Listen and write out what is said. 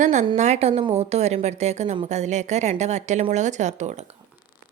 നന്നായിട്ടൊന്ന് മൂത്ത് വരുമ്പോഴത്തേക്ക് നമുക്കതിലേക്ക് 2 വറ്റൽമുളക് ചേർത്ത് കൊടുക്കാം.